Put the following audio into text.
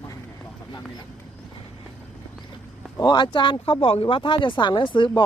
มั่งเนี่ยสองสามลังนี่แหละ โอ้อาจารย์เขาบอกอยู่ว่าถ้าจะสั่งหนังสือบอก